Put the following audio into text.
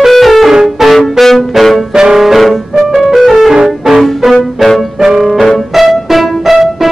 (no speech)